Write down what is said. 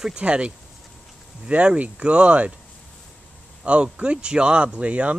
For Teddy. Very good. Oh, good job, Liam.